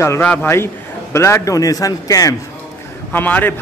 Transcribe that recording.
चल रहा भाई blood donation camp. हमारे।